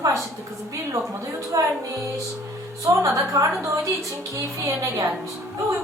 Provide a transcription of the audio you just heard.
Başlıklı kızı bir lokmada yutuvermiş. Sonra da karnı doyduğu için keyfi yerine gelmiş ve